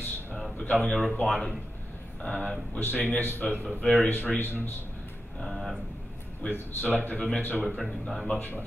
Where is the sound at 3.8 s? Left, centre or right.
Centre.